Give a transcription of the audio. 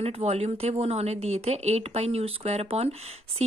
Unit volume थे वो उन्होंने दिए थे 8 pi nu square upon C।